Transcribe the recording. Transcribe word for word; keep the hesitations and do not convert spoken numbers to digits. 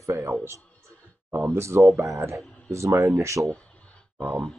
Fails. Um, this is all bad. This is my initial. Um,